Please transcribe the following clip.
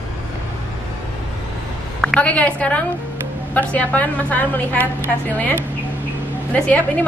Oke guys, sekarang persiapan Mas Aan melihat hasilnya. Udah siap? Ini.